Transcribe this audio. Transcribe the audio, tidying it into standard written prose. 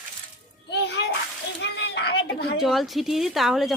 এখানে লাগাতে একটু জল ছিটিয়ে দিই, তাহলে।